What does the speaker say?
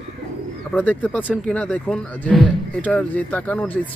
আপনারা দেখতে পাচ্ছেন কিনা দেখুন যে এটার যে তাকানোর যে